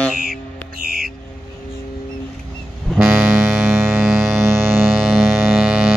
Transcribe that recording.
(no speech)